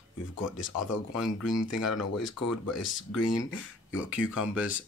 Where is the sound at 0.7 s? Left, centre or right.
Left.